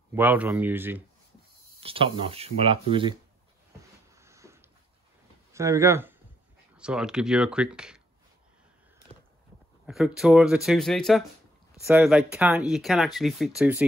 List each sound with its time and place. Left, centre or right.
0.1 s speech: centre
1.8 s speech: centre
4.1 s a sound: centre
5.5 s speech: centre
9.8 s speech: centre